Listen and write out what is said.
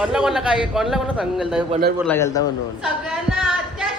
कोणाला कोणाला काय, कोणाला कोणाला सांगून गेलता पंढरपूरला गेलता म्हणून? सगळ्यांना त्या.